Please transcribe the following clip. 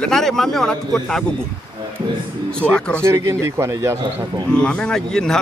Naarai emamei oni atukot na agogoŋ. So akiro isirigin di kwana ejaas osako? Mam eoŋ ajeni.